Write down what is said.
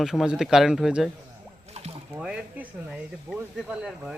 সময় যদি কারেন্ট হয়ে যায়? ভয়ের কিছু নাই, এটা বুঝতে পারলে আর ভয়।